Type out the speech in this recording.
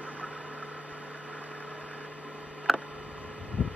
(no speech)